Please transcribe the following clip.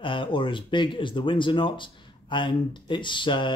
or as big as the Windsor knot, and it's